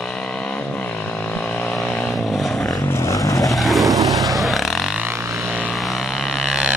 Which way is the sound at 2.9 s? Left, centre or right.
Left.